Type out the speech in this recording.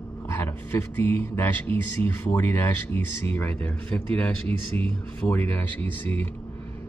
I had a 50-EC, 40-EC right there. 50-EC, 40-EC.